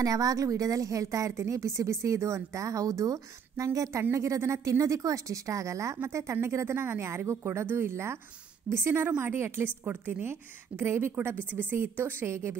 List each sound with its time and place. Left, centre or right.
0.0 s a woman's voice: right
4.1 s a woman's voice: right
10.9 s a woman's voice: right